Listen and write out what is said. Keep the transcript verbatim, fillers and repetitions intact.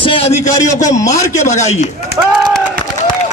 अधिकारियों को मार के भगाइए।